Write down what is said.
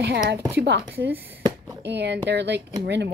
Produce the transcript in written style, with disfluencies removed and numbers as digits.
I have two boxes, and they're like in random